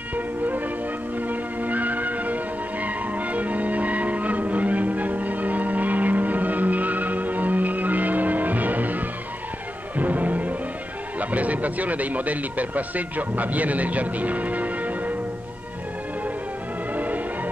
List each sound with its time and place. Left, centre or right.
0.1 s music: right
11.1 s speech: right
16.9 s music: right